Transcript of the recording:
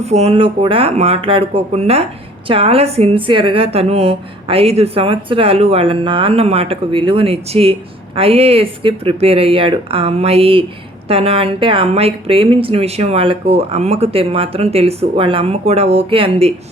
ఫోన్లో కూడా మాట్లాడుకోకుండా చాలా సిన్సియర్గా తను 5 సంవత్సరాలు వాళ్ళ నాన్న మాటకు విలువనిచ్చి ఐఏఎస్కి ప్రిపేర్ అయ్యాడు. ఆ అమ్మాయి తన అంటే ఆ అమ్మాయికి ప్రేమించిన విషయం వాళ్ళకు అమ్మకు మాత్రం తెలుసు. వాళ్ళ అమ్మ కూడా ఓకే అంది.